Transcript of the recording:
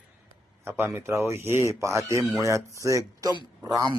पहा मित्रांनो, हे पाहते मुळ्याचं एकदम राम.